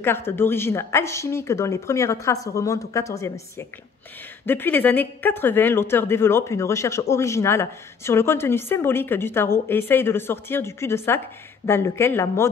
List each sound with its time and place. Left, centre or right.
0.0 s speech: centre